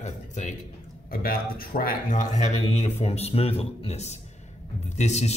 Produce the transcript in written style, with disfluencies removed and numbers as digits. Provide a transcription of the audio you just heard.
I think, about the track not having a uniform smoothness. This is